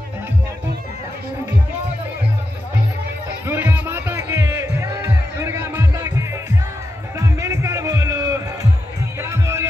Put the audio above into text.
दुर्गा माता के, दुर्गा माता के, सब मिलकर बोलो, क्या बोलो?